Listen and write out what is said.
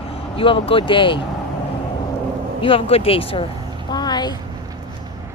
You have a good day. You have a good day, sir. Bye.